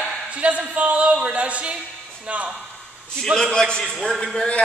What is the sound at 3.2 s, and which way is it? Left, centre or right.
Speech, centre.